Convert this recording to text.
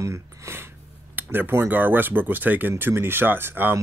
Their point guard Westbrook was taking too many shots.